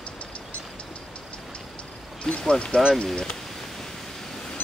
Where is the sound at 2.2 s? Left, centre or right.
Centre.